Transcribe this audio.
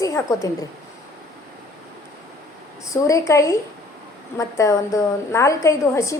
ಹಾಕೋತೀನಿ ರೀ. ಸೋರೆಕಾಯಿ ಮತ್ತು ಒಂದು 4-5 ಹಸಿ.